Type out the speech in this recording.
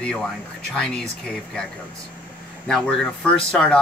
Video on Chinese cave geckos. Now we're going to first start